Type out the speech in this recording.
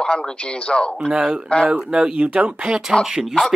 400 years old. No, no, no, you don't pay attention. You speak.